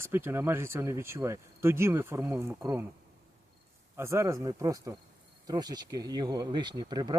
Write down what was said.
Спить, вона майже цього не відчуває. Тоді ми формуємо крону. А зараз ми просто трошечки його лишнє прибрали.